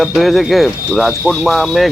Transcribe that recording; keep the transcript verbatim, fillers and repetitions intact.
તો એ છે કે રાજકોટમાં અમે.